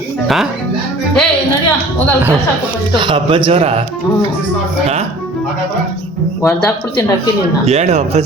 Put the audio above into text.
ಹಾ. ಏ ನಡಿಯ, ಹೋಗಲ್ಲ, ಕೆಲಸ ಹಾಕು ಫಸ್ಟು. ಹಬ್ಬ ಜೋರ? ಹಾ. ಹೊರ್ದಾಕ್ಬಿಡ್ತೀನಿ ರಕ್ಕಿ ನಿನ್ನ. ಹೇಳು ಹಬ್ಬ.